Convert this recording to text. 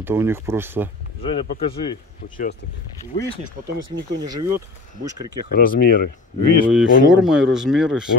Это у них просто... Женя, покажи участок. Выяснишь, потом, если никто не живет, будешь к реке ходить. Размеры. Видишь, и форма, и размеры, все.